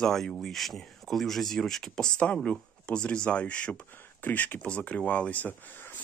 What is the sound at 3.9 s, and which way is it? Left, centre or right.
Speech, left.